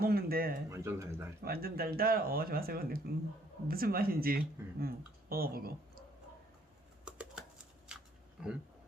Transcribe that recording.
먹는데. 완전 달달. 완전 달달. 어, 좋았어요. 근데 무슨 맛인지 먹어보고. 음?